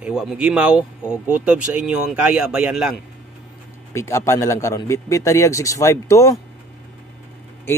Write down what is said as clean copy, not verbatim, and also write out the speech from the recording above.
Kay wa mo gimaw o kutob sa inyo ang kaya, bayan lang. Pick upan na lang karon. Bit-bit tariyag 652.